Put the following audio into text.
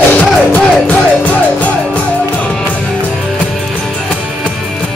Hey, hey, hey, hey, hey, hey.